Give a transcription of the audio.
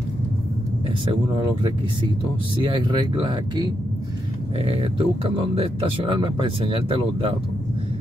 Ese es uno de los requisitos. Si hay reglas aquí. Estoy buscando dónde estacionarme para enseñarte los datos.